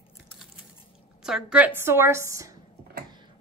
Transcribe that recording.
It's our grit source.